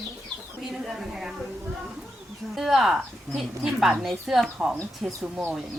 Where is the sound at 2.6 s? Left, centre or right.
Centre.